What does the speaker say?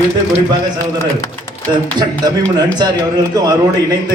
குறிப்பாக சகோதரர் தமிமுன் அன்சாரி அவர்களுக்கும் அவரோடு இணைந்து.